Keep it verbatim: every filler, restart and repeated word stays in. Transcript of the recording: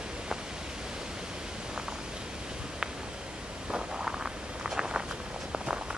(no speech)